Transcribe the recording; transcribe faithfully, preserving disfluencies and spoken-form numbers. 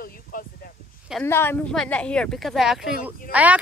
You caused the damage. And now I move my net here because I actually, I actually.